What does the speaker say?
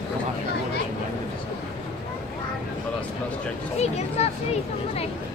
Hey, give that to somebody.